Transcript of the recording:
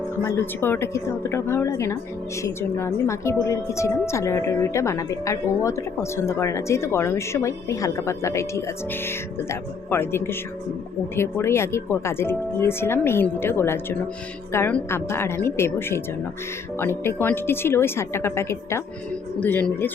আমার লুচি পরোটা খেতে অতটা ভালো লাগে না, সেই জন্য আমি মাকেই বলে রেখেছিলাম চালের আটার রুটিটা বানাবে। আর ও অতটা পছন্দ করে না, যেহেতু গরমের সময় ওই হালকা পাতলাটাই ঠিক আছে। তো তারপর পরের দিনকে উঠে পড়েই আগে কাজে গিয়েছিলাম মেহেন্দিটা গোলার জন্য, কারণ আব্বা আর আমি দেবো সেই জন্য। অনেকটাই কোয়ান্টিটি ছিল ওই 60 টাকার প্যাকেটটা, দুজন মিলে।